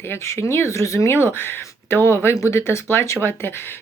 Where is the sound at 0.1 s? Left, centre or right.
Left.